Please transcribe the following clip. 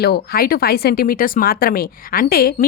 Height 5 centimetres మాత్రమే. అంటే మీ